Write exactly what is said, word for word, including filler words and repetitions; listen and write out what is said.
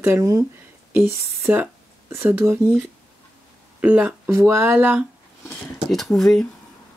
Talon. Et ça, ça doit venir là. Voilà. J'ai trouvé.